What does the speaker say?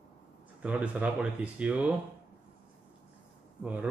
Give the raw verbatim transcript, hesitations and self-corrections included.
Setelah diserap oleh tisu, baru.